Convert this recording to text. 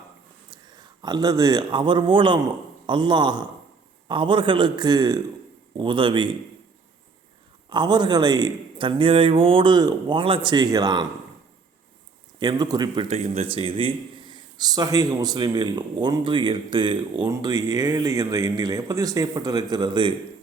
அல்லது அவர் மூலம் அல்லாஹ் அவர்களுக்கு உதவி அவர்களை தன்னிறைவோடு வாழச் செய்கிறான் என்று குறிப்பிட்ட இந்த செய்தி சஹீஹ் முஸ்லிமில் 1817 என்ற எண்ணிலே பதிவு செய்யப்பட்டிருக்கிறது.